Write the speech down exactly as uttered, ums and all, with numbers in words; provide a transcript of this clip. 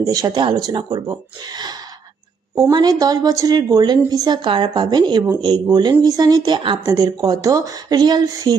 সাথে আলোচনা করব। ওমানের দশ বছরের গোল্ডেন ভিসা কারা পাবেন এবং এই গোল্ডেন ভিসা নিতে আপনাদের কত রিয়াল ফি।